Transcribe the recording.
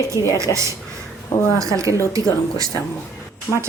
কি রে আকাশ, ও কালকে লতি গরম করছে আম্মু। মাটি।